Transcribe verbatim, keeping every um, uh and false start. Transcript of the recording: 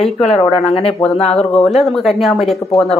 ലേക്കുള്ള റോഡാണ് അങ്ങനെ പോകുന്നത്. നാഗർകോവിൽ നമുക്ക് കന്യാകുമാരിയൊക്കെ പോകുന്ന.